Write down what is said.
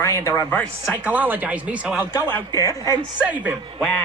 Trying to reverse psychologize me, so I'll go out there and save him. Well,